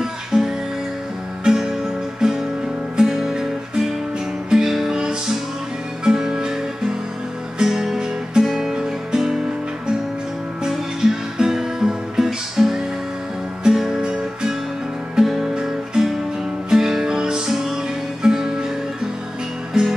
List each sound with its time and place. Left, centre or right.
0.0 s music: centre
7.5 s music: centre
10.6 s music: centre
15.5 s guitar: centre
16.7 s music: centre
19.7 s music: centre